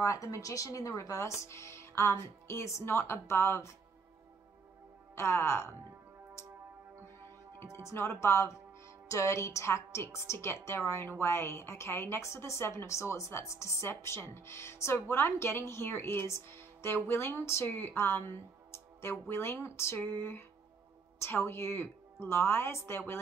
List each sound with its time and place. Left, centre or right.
0.0 s a woman's voice: left
5.1 s speech: left
7.2 s speech: left